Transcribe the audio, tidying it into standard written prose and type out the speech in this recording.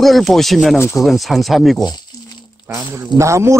를 보시면은 그건 산삼이고, 나무를.